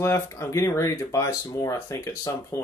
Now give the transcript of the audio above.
Left. I'm getting ready to buy some more, I think, at some point.